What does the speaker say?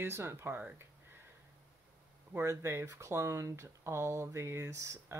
Amusement park where they've cloned all these